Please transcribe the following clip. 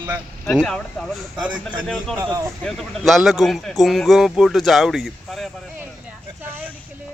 നല്ല കുങ്കുമപ്പൂട്ട് ചായ കുടിക്കും. ചായ കുടിക്കല്.